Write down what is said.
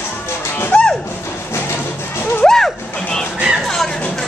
Woo! Woo!